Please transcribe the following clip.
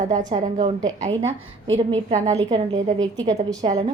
సదాచారంగా ఉంటాయి. అయినా మీరు మీ ప్రణాళికను లేదా వ్యక్తిగత విషయాలను.